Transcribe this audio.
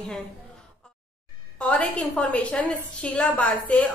हैं। और एक इंफॉर्मेशन शीला बारसे।